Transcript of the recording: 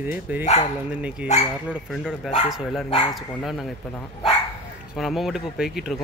இது பெரிய காரில் வந்து இன்றைக்கி யாரோட ஃப்ரெண்டோட பர்த்டே. ஸோ எல்லோரும் இங்கே வச்சு கொண்டாடினாங்க இப்போ தான். ஸோ நம்ம மட்டும் இப்போ போய்கிட்டு இருக்கோம்.